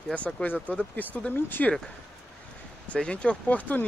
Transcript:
E essa coisa toda, porque isso tudo é mentira, cara. Isso é gente oportunista.